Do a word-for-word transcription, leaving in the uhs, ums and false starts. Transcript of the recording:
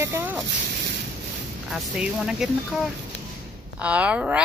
Check out. I'll see you when I get in the car. All right.